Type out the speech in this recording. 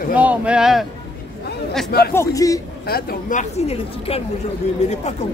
Non, mais est-ce pas pour qui? Attends, Martine, elle est tout calme aujourd'hui, mais elle n'est pas comme.